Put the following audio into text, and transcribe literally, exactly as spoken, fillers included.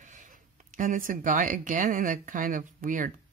And it's a guy again in a kind of weird